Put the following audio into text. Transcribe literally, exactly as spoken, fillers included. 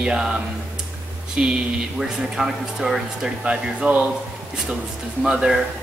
Um, he works in a comic book store. He's thirty-five years old. He still lives with his mother.